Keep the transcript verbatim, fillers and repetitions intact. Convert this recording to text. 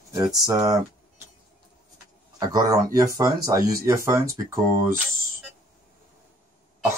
It's uh, I got it on earphones. I use earphones because oh,